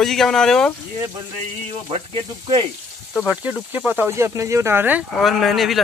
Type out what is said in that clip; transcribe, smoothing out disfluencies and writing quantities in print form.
जी क्या बना रहे हो आप? ये बन रही वो भटके डुबके। तो भटके डुबके पताओ जी अपने लिए बना रहे हैं और मैंने भी।